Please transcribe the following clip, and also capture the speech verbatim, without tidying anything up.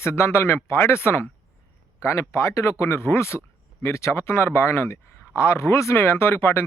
సిద్ధాంతాలు మేము పాటిస్తున్నాం. కానీ పార్టీలో కొన్ని రూల్స్ మీరు చెబుతున్నారు, బాగానే ఉంది. ఆ రూల్స్ మేము ఎంతవరకు పాటించాలి?